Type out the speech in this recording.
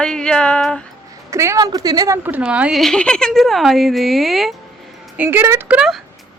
అయ్యా, క్రీమ్ అనుకుంటు తినేది అనుకుంటున్నావా? ఏందిరా ఇది? ఇంకేడ పెట్టుకున్నావు?